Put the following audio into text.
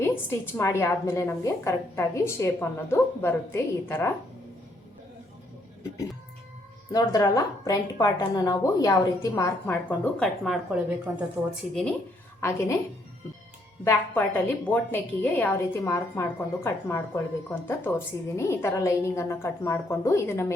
Stitch ಮಾಡಿ ಆದಮೇಲೆ ನಮಗೆ ಕರೆಕ್ಟಾಗಿ ಶೇಪ್ ಅನ್ನೋದು ಬರುತ್ತೆ ಈ ಥರ. ನೋಡಿದ್ರಲ್ಲ, ಫ್ರಂಟ್ ಪಾರ್ಟನ್ನು ನಾವು ಯಾವ ರೀತಿ ಮಾರ್ಕ್ ಮಾಡಿಕೊಂಡು ಕಟ್ ಮಾಡ್ಕೊಳ್ಬೇಕು ಅಂತ ತೋರಿಸಿದ್ದೀನಿ. ಹಾಗೆಯೇ ಬ್ಯಾಕ್ ಪಾರ್ಟಲ್ಲಿ ಬೋಟ್ ನೆಕ್ಕಿಗೆ ಯಾವ ರೀತಿ ಮಾರ್ಕ್ ಮಾಡಿಕೊಂಡು ಕಟ್ ಮಾಡ್ಕೊಳ್ಬೇಕು ಅಂತ ತೋರಿಸಿದ್ದೀನಿ. ಈ ಥರ ಲೈನಿಂಗನ್ನು ಕಟ್ ಮಾಡಿಕೊಂಡು ಇದನ್ನು.